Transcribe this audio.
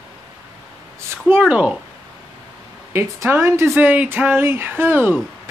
Squirtle! It's time to say tally ho!